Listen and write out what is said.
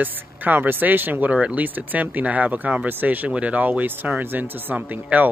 Conversation with, or at least attempting to have a conversation with, it always turns into something else.